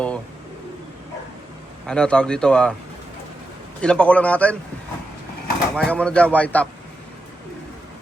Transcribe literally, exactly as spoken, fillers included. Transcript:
Ano tawag dito ah? Ilan pa kulang natin? Tama ka muna dyan, white top.